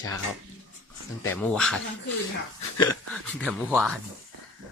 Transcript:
เช้า ตั้งแต่เมื่อวาน ทั้งคืนค่ะ ตั้งแต่เมื่อวาน